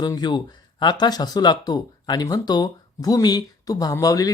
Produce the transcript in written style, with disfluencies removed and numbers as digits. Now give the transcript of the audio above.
घेऊ. आकाश हसू लागतो आणि म्हणतो, भूमी, तू भांबावलेली.